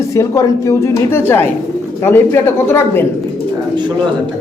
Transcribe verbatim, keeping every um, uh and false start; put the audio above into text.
Sell করেন, কেউ যদি নিতে চায় তাহলে এই পেয়ারটা কত রাখবেন? ষোলো হাজার টাকা।